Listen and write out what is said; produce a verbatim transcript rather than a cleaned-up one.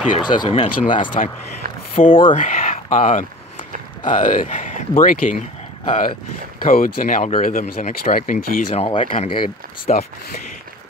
Computers, as we mentioned last time, for uh, uh, breaking uh, codes and algorithms and extracting keys and all that kind of good stuff.